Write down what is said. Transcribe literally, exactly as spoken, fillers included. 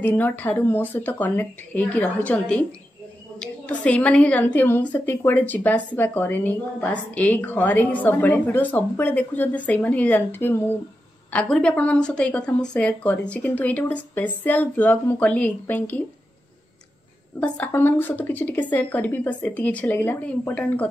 ଦିନଠାରୁ ମୋ ସହିତ କନେକ୍ଟ ହେଇକି ରହିଛନ୍ତି, ତ ସେଇମାନେ ହିଁ ଜାଣିଥିବେ ମୁଁ ସେତିକି କୁଆଡ଼େ ଯିବା ଆସିବା କରେନି, ବାସ୍ ଏଇ ଘରେ ହିଁ ସବୁବେଳେ। ଭିଡ଼ିଓ ସବୁବେଳେ ଦେଖୁଛନ୍ତି, ସେଇମାନେ ହିଁ ଜାଣିଥିବେ। ମୁଁ ଆଗରୁ ବି ଆପଣମାନଙ୍କ ସହିତ ଏଇ କଥା ମୁଁ ସେୟାର କରିଛି, କିନ୍ତୁ ଏଇଟା ଗୋଟେ ସ୍ପେଶାଲ ଭ୍ଲଗ୍ ମୁଁ କଲି ଏଇଥିପାଇଁ କି ବାସ୍ ଆପଣମାନଙ୍କ ସହିତ କିଛି ଟିକେ ସେୟାର କରିବି, ବାସ୍ ଏତିକି ଇଚ୍ଛା ଲାଗିଲା। ଗୋଟେ ଇମ୍ପୋର୍ଟାଣ୍ଟ।